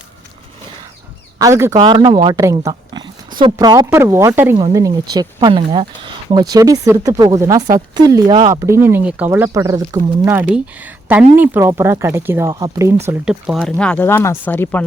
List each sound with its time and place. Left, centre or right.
1.4 s speech: centre